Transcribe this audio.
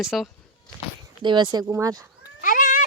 સો દેવાસ્ય Kumar.